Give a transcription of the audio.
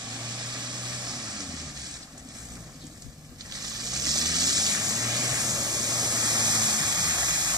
(no speech)